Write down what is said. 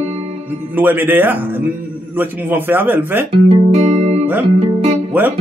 Nou wè men dèyè a, nou wè ki mouvman m fè avè l, m fè. Wè, wè.